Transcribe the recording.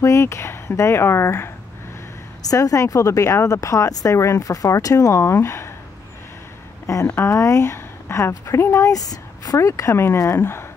Week. They are so thankful to be out of the pots they were in for far too long. And I have pretty nice fruit coming in.